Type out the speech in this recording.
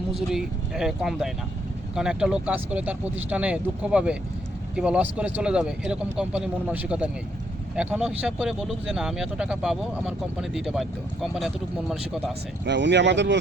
মজুরি কম দেয় না, কারণ একটা লোক কাজ করে তার প্রতিষ্ঠানে দুঃখ পাবে কিংবা লস করে চলে যাবে, এরকম কোম্পানির মন মানসিকতা নেই। এখনও হিসাব করে বলুক যে না, আমি এত টাকা পাবো, আমার কোম্পানি দিতে বাধ্য, কোম্পানি এতটুকু মন মানসিকতা আছে। না, উনি আমাদের।